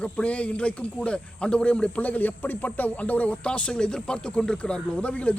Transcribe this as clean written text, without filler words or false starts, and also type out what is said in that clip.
தகப்பனே, இன்றைக்கும் கூட ஆண்டவரே, உம்முடைய பிள்ளைகள் எப்படிப்பட்ட ஆண்டவரே ஒத்தாசைகளை எதிர்பார்த்து கொண்டிருக்கிறார்களோ, உதவிகளை.